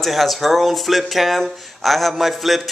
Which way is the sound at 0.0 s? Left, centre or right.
Centre.